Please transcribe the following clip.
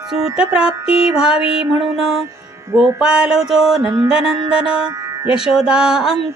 सूतप्राप्ती व्हावी म्हणून गोपाल जो नंदनंदन यशोदा.